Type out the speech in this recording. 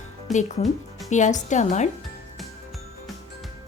দেখুন, পেঁয়াজটা আমার।